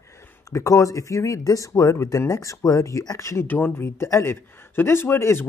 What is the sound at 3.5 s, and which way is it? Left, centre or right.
A man's voice, left.